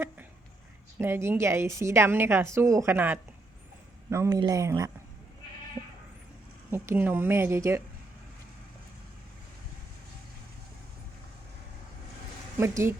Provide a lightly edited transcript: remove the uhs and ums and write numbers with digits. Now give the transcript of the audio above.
เนี่ยหญิงใหญ่สีดำนี่ค่ะ สู้ขนาด น้องมีแรงละ นี่กินนมแม่เยอะๆ เมื่อกี้